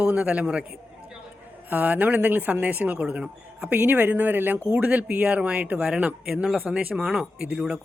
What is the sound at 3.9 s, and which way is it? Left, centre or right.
A man's voice, right.